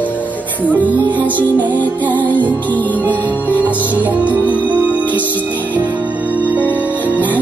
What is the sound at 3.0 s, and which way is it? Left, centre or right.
Music, right.